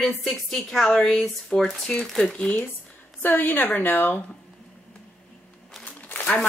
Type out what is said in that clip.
60 calories for 2 cookies. So you never know. I